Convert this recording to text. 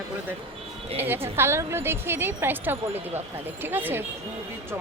করে দেখ। এই দেখেন, কালারগুলো দেখিয়ে দিই, প্রাইসটাও বলে দিব আপনাদের, ঠিক আছে? খুবই।